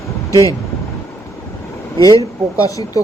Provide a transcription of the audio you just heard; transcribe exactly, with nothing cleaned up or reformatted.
Ten এর প্রকাশিত।